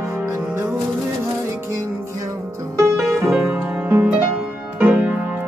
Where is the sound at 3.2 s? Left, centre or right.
Right.